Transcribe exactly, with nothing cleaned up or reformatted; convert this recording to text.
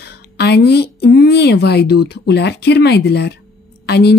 Они не войдут. Ular kirmaydilar. Они.